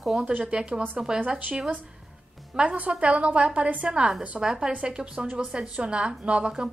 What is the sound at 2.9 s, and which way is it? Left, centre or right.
A woman's voice, right.